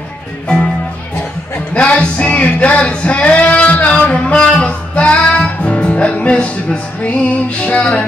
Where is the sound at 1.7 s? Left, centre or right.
Left.